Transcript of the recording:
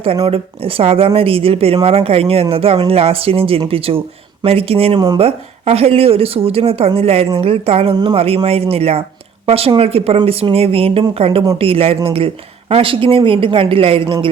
തന്നോട് സാധാരണ രീതിയിൽ പെരുമാറാൻ കഴിഞ്ഞു എന്നത് അവനിൽ ആശ്ചര്യം ജനിപ്പിച്ചു. മരിക്കുന്നതിന് മുമ്പ് അഹല്യ ഒരു സൂചന തന്നില്ലായിരുന്നെങ്കിൽ താനൊന്നും അറിയുമായിരുന്നില്ല. വർഷങ്ങൾക്കിപ്പുറം ബിസ്മിനെ വീണ്ടും കണ്ടുമുട്ടിയില്ലായിരുന്നെങ്കിൽ, ആഷിഖിനെ വീണ്ടും കണ്ടില്ലായിരുന്നെങ്കിൽ.